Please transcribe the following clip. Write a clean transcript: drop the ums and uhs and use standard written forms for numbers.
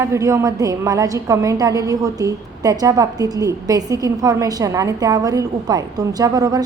या व्हिडिओमध्ये मला जी कमेंट आलेली होती त्याच्या बाबतीतली बेसिक इन्फॉर्मेशन आणि त्यावरील उपाय तुमच्याबरोबर.